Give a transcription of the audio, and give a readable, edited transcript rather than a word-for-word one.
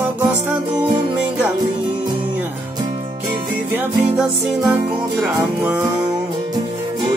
Gosta do homem galinha, que vive a vida assim na contramão.